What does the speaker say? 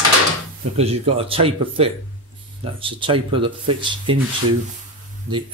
because you've got a taper fit. That's a taper that fits into the